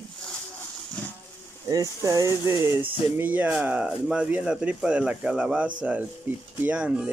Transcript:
Esta es de semilla, más bien la tripa de la calabaza, el pipián le